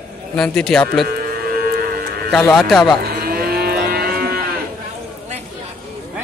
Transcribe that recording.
Nanti diupload. Kalau ada, Pak.